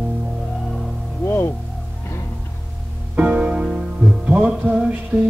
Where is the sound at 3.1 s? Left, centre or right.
Centre.